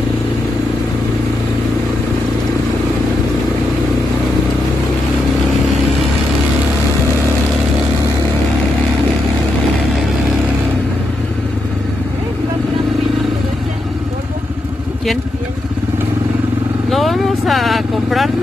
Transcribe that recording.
¿Quién? No vamos a comprar.